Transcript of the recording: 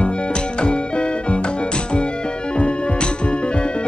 (no speech)